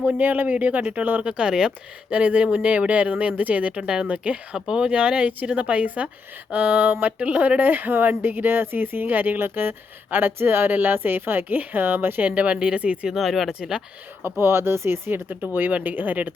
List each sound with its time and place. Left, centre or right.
0.0 s speech: right
1.2 s speech: centre
7.6 s speech: right
12.3 s speech: right
13.1 s speech: centre
13.5 s speech: centre
14.3 s speech: right
15.4 s speech: right